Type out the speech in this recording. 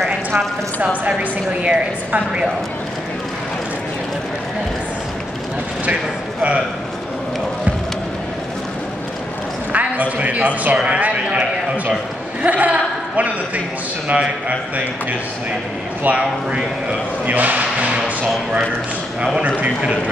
And top themselves every single year. It's unreal. Taylor, I'm as confused as I'm sorry, you are. I have no idea. I'm sorry. One of the themes tonight, I think, is the flowering of young female songwriters. I wonder if you could address